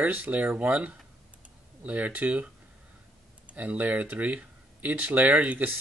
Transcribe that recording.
Layer 1, layer 2, and layer 3. Each layer you can